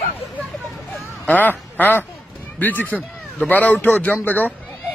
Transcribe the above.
हाँ हाँ, बीच दोबारा उठो, जंप लगाओ।